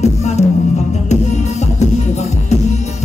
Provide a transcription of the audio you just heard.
บ้านน้องฝั่งทางนี้บ้านพี่อยู่ฝั่งทางนี้